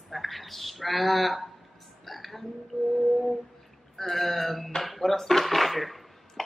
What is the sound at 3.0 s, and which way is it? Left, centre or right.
Speech, centre.